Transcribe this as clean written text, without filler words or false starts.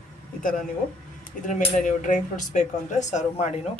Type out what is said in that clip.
ಈ ಥರ ನೀವು ಇದ್ರ ಮೇಲೆ ನೀವು ಡ್ರೈ ಫ್ರೂಟ್ಸ್ ಬೇಕು ಅಂದರೆ ಸರ್ವ್ ಮಾಡಿನೂ.